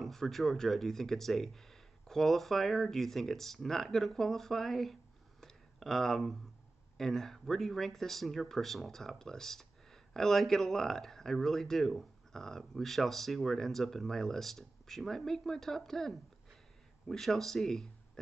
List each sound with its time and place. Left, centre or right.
0.0 s speech: centre
5.4 s a sound: centre
7.0 s speech: centre